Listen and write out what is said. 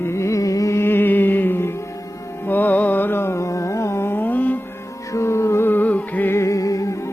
পরম সুখে।